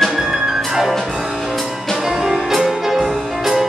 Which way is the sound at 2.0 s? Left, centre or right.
Centre.